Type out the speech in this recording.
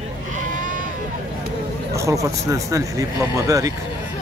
خروفات سنان سنان الحليب، اللهم بارك.